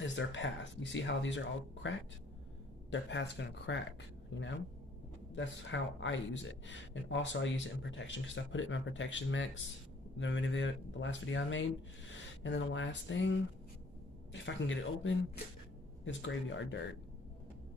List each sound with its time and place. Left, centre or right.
0.0 s speech: left
14.3 s speech: left